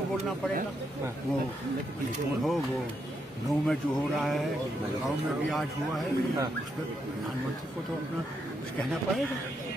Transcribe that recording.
बोलना पड़ेगा। वो मणिपुर हो, वो नूह में जो हो रहा है, गाँव में भी आज हुआ है, उस पर प्रधानमंत्री को तो अपना कुछ कहना पड़ेगा।